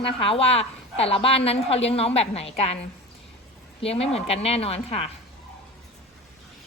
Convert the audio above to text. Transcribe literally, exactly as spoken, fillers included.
นะคะว่าแต่ละบ้านนั้นเขาเลี้ยงน้องแบบไหนกัน เลี้ยงไม่เหมือนกันแน่นอนค่ะ